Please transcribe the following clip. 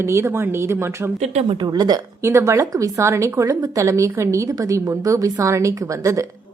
நீதவான் நீதிமன்றம் திட்டமிட்டுள்ளது. இந்த வழக்கு விசாரணை கொழும்பு தலைமையக நீதிபதி முன்பு விசாரணைக்கு வந்தது.